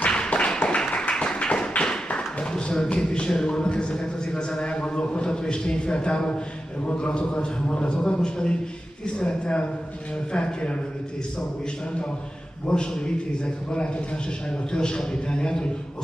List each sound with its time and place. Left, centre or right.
0.0 s tap: left
2.5 s a sound: centre
2.9 s speech: left
12.6 s speech: left
14.7 s speech: left